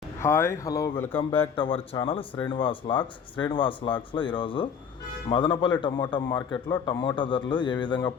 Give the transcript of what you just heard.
Hi, hello, welcome back to our channel Srinivas vlogs. Srinivas లాక్స్లో ఈరోజు Madanapalle tomato మార్కెట్లో tomato ధరలు ఏ విధంగా.